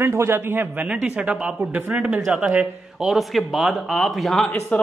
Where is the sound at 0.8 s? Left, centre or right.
Right.